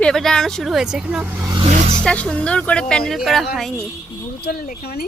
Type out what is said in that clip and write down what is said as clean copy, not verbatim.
ভেবে টানানো শুরু হয়েছে, এখনো নিচটা সুন্দর করে প্যান্ডেল করা হয়নি। লেখা মানে।